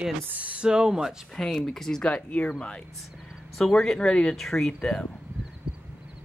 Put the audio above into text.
In so much pain because he's got ear mites. So we're getting ready to treat them.